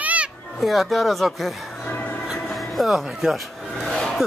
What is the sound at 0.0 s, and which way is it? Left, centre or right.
Children playing, right.